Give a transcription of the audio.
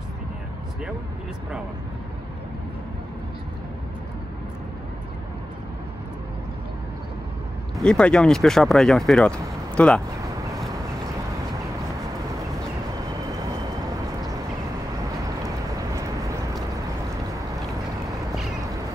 Слева или справа? И пойдем не спеша пройдем вперед. Туда.